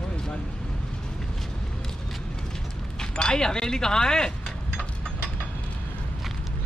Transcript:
भाई हवेली कहाँ है?